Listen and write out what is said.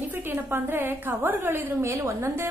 Benefit ಏನಪ್ಪಾ ಅಂದ್ರೆ ಕವರ್ಗಳು ಇದ್ರ ಮೇಲೆ ಒಂದೊಂದೇ.